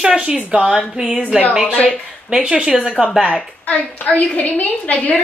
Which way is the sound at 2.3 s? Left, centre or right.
Centre.